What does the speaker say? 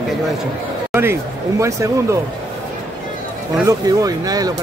Que yo he hecho. Johnny, un buen segundo con Lucky Boy, nadie lo